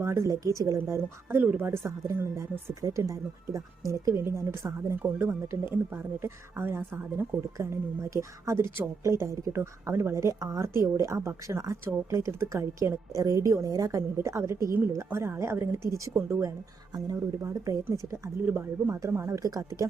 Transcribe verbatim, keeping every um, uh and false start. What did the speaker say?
ഒരുപാട് ലഗേജുകളുണ്ടായിരുന്നു, അതിൽ ഒരുപാട് സാധനങ്ങളുണ്ടായിരുന്നു, സിഗരറ്റ് ഉണ്ടായിരുന്നു. ഇതാ നിനക്ക് വേണ്ടി ഞാനൊരു സാധനം കൊണ്ടുവന്നിട്ടുണ്ട് എന്ന് പറഞ്ഞിട്ട് അവൻ ആ സാധനം കൊടുക്കുകയാണ് ന്യൂമായ്ക്ക്. അതൊരു ചോക്ലേറ്റ് ആയിരിക്കും കേട്ടോ. അവൻ വളരെ ആർത്തിയോടെ ആ ഭക്ഷണം, ആ ചോക്ലേറ്റ് എടുത്ത് കഴിക്കുകയാണ്. റേഡിയോ നേരാക്കാൻ വേണ്ടിയിട്ട് അവരുടെ ടീമിലുള്ള ഒരാളെ അവരിങ്ങനെ തിരിച്ചു കൊണ്ടുപോവുകയാണ്. അങ്ങനെ അവർ ഒരുപാട് പ്രയത്നിച്ചിട്ട് അതിലൊരു ബൾബ് മാത്രമാണ് അവർക്ക് കത്തിക്കാൻ.